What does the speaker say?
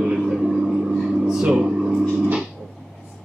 So.